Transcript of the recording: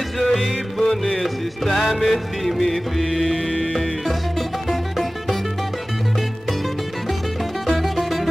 Ζωή πονέσεις θα με θυμηθείς.